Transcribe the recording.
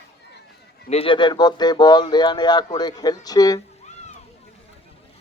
নিজেদের মধ্যে বল দেয়া নেয়া করে খেলছে।